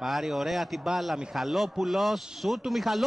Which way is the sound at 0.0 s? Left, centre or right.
Centre.